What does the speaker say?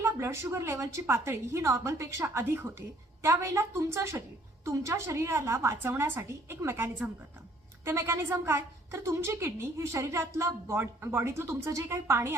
Blood sugar लेवलची पातळी ही नॉर्मलपेक्षा अधिक होते, त्यावेळेला तुमचं शरीर तुमच्या शरीराला वाचवण्यासाठी एक मेकॅनिझम करतं. ते मेकॅनिझम काय? तर तुमची किडनी ही शरीरातलं बॉडीतलं तुमचं जे काही पाणी